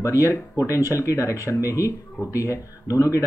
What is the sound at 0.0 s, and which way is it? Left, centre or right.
Speech, left.